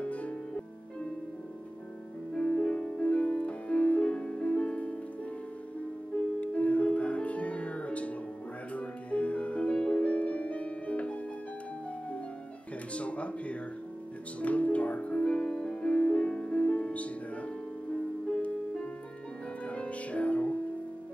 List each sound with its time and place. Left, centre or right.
0.0 s music: left
2.3 s music: centre
6.4 s music: left
12.9 s a sound: left
14.4 s music: left
19.6 s music: left